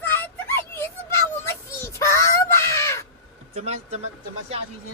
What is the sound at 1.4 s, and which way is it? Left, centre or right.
Crow, centre.